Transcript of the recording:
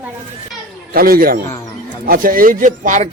কালুই গ্রামে। আচ্ছা, এই যে পার্ক।